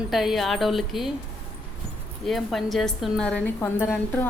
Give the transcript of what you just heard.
ఉంటాయి ఆడోళ్ళకి. ఏం పని చేస్తున్నారని కొందరు అంటారు.